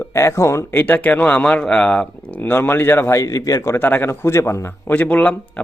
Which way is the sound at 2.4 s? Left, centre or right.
Left.